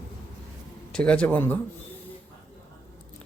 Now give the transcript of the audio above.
ঠিক আছে বন্ধু।